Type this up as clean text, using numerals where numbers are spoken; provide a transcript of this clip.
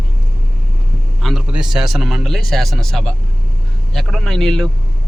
ఆంధ్రప్రదేశ్ శాసన మండలి, శాసనసభ. ఎక్కడున్నాయి నీళ్ళు?